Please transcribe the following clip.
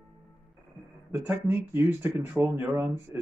The technique used to control neurons is